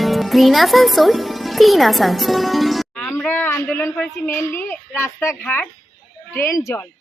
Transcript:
Green Asansol, clean Asansol. আমরা আন্দোলন করেছি মেনলি রাস্তাঘাট, ড্রেন, জল।